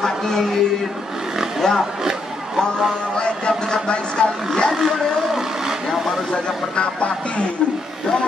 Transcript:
Makin ya melenggang dengan baik sekali. Yang baru saja menapaki.